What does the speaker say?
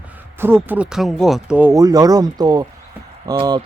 푸릇푸릇한 거 또 올 여름 또.